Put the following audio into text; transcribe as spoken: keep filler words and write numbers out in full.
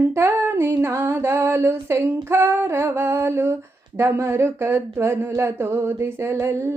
నినాదాలు శంఖారవాలు డమరుకధ్వనులతో దిశలెల్ల.